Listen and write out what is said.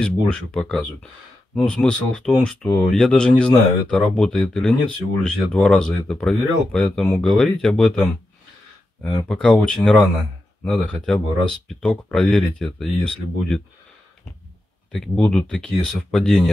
Больше показывают. Но смысл в том, что я даже не знаю, это работает или нет, всего лишь я два раза это проверял, поэтому говорить об этом пока очень рано. Надо хотя бы раз пяток проверить это, и если будут такие совпадения.